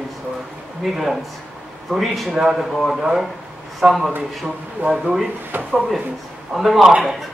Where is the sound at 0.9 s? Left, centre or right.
Centre.